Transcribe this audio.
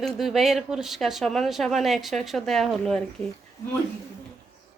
দুই ভাইয়ের পুরস্কার সমান সমান 100 100 দেওয়া হলো আর কি।